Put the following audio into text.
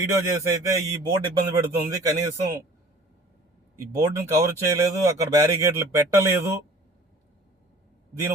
Video చేసి అయితే ఈ బోర్డు ఇబ్బంది పెడుతుంది, కనీసం ఈ బోర్డుని కవర్ చేయలేదు, అక్కడ బ్యారికేడ్లు పెట్టలేదు, దీని.